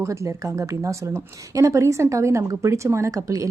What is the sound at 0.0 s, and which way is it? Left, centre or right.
A woman's voice, right.